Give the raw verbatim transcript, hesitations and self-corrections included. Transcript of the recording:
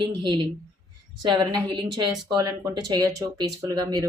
Healing. So ఎవరైనా healing చేసుకోవాలనుకుంటే చేయొచ్చు పీస్ఫుల్గా మీరు.